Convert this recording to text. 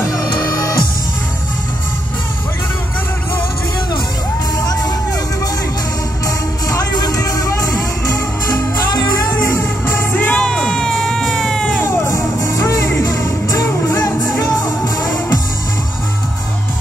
We're gonna do a color draw all together. Are you with me, everybody? Are you with me, everybody? Are you ready? 0, 4, 3, 2, let's go!